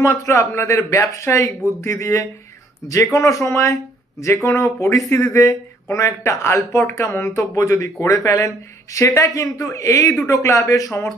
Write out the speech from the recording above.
শুধুমাত্র আপনাদের ব্যবসায়িক বুদ্ধি দিয়ে যে কোনো সময় যে কোনো পরিস্থিতিতে কোনো একটা আলপটকা মন্তব্য যদি করে ফেলেন, সেটা কিন্তু এই দুটো ক্লাবের সমর্থক।